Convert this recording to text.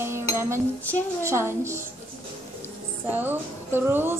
Ramen challenge. So the rules.